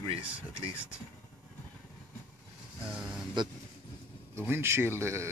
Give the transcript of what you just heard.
Degrees at least. But the windshield